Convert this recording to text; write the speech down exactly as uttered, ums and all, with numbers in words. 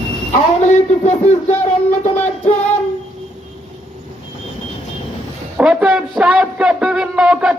আওয়ামী লীগ ফ্যাসিস্টদের অন্যতম একজন খতিব সাহেবকে বিভিন্ন।